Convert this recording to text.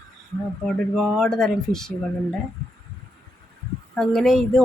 അപ്പോൾ അവിടെ ഒരുപാട് തരം ഫിഷുകളുണ്ട്. അങ്ങനെ ഇത്.